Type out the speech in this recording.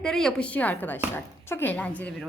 Yapışıyor arkadaşlar. Çok eğlenceli bir